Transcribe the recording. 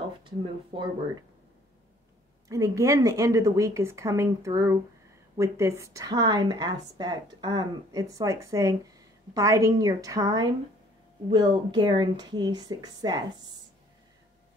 To move forward. And again, the end of the week is coming through with this time aspect. It's like saying biding your time will guarantee success.